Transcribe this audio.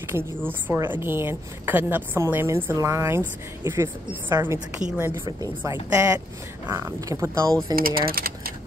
You can use for, again, cutting up some lemons and limes if you're serving tequila and different things like that. You can put those in there.